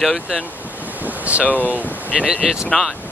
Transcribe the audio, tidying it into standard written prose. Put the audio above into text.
Dothan. So, and it's not